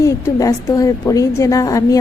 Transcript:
একটু ব্যস্ত হয়ে পড়ি যে না, আমি।